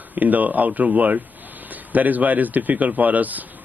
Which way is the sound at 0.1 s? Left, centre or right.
Right.